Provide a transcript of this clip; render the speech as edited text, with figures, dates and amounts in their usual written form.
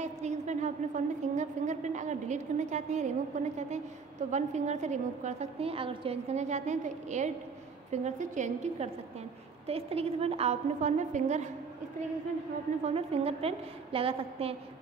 इस तरीके से फ्रेंड हम अपने फ़ोन में फिंगरप्रिंट अगर डिलीट करना चाहते हैं, रिमूव करना चाहते हैं तो वन फिंगर से रिमूव कर सकते हैं। अगर चेंज करना चाहते हैं तो 8 फिंगर से चेंज भी कर सकते हैं। तो इस तरीके से फ्रेंड आप अपने फ़ोन में फिंगरप्रिंट लगा सकते हैं।